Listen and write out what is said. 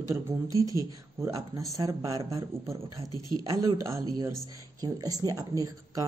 उधर घूमती थी और अपना सर बार बार ऊपर उठाती थी। Alert all ears, कि इसने अपने।